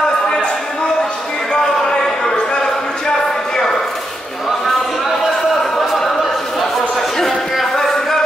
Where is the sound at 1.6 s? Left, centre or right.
Centre.